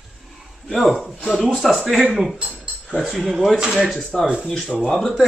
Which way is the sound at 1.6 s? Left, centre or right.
Centre.